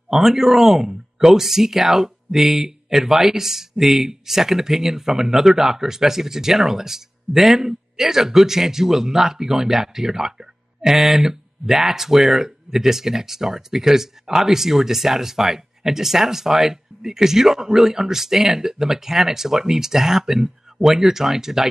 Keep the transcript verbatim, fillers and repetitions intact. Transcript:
on your own, go seek out the advice, the second opinion from another doctor, especially if it's a generalist, then there's a good chance you will not be going back to your doctor. And that's where the disconnect starts, because obviously you were dissatisfied, and dissatisfied because you don't really understand the mechanics of what needs to happen when you're trying to